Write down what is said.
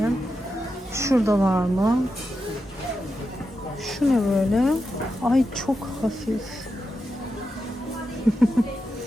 Şurada var mı? Şu ne böyle? Ay, çok hafif.